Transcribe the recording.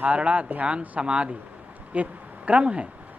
धारणा, ध्यान, समाधि, ये क्रम है।